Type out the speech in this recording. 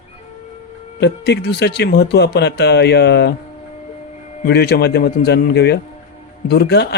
प्रत्येक दिवसाचे महत्त्व आपण आता या व्हिडिओच्या माध्यमातून जाणून घेऊया. दुर्गा.